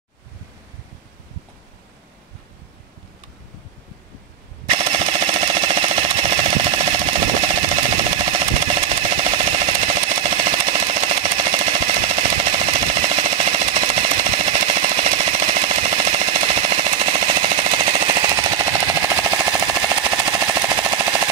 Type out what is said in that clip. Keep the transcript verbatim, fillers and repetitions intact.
(no speech)